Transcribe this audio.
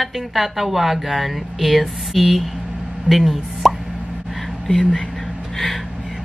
Ating tatawagan is si Denise. Ayan na.